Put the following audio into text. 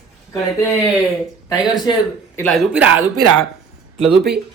ఇక్కడైతే tiger share ఇట్లా చూపిరా, చూపిరా, ఇట్లా చూపి.